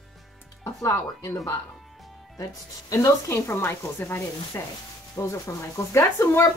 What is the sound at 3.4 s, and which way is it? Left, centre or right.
Speech, left.